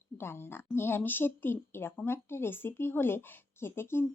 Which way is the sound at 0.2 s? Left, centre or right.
Left.